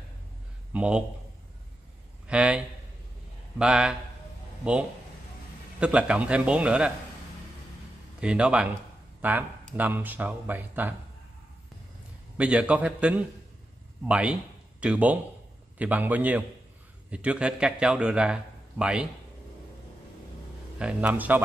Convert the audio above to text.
1, 2, 3, 4, tức là cộng thêm 4 nữa đó, thì nó bằng 8, 5, 6, 7, 8. Bây giờ có phép tính 7 trừ 4 thì bằng bao nhiêu? Thì trước hết các cháu đưa ra 7, 5, 6, 7.